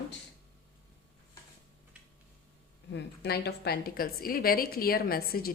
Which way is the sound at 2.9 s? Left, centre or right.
Left.